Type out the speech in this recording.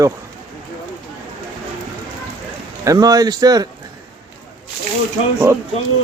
Yok. Emmi hayırlı işler. Hop.